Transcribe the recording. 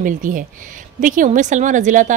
मिलती है। देखिए, उम्मे सलमा रज़ी।